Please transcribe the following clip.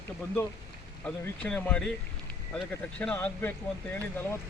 ಬಂದು ಅದನ್ನು ವೀಕ್ಷಣೆ ಮಾಡಿ ಅದಕ್ಕೆ ತಕ್ಷಣ ಆಗಬೇಕು ಅಂತ ಹೇಳಿ 40.